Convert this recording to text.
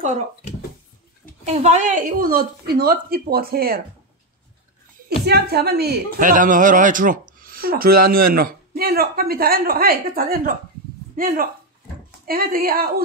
Ro. Engvang nge i u not i not i pawh thler. I siam thiam ami. Hei dam lo hei ro hei thu ro. Thu la nu en ro. Nen ro ka mita en ro hei ka chal en ro. Nen ro. Enga tinge a u.